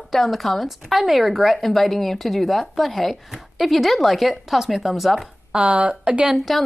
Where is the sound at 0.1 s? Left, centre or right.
Centre.